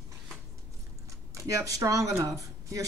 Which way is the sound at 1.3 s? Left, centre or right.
Right.